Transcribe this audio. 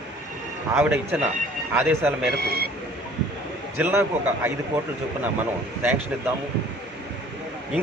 ఆవిడ ఇచ్చిన ఆదేశాల మేరకు జిల్లాకు ఒక 5 కోట్ల చొప్పున మనం శాంక్షన్ ఇద్దాము.